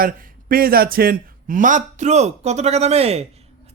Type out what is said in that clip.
পেয়ে যাচ্ছেন মাত্র কত টাকা দামে?